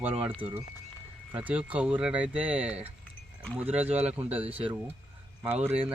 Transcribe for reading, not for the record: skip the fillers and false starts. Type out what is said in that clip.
చేపలు పడుతుర్రు. ప్రతి ఒక్క ఊరినైతే ముదిరాజు వాళ్ళకు ఉంటుంది చెరువు. మా ఊరు.